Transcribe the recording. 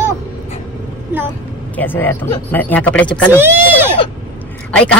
No. कैसे हो यार तुम लोग? मैं यहाँ कपड़े चिपका लूँ? अरे कहाँ?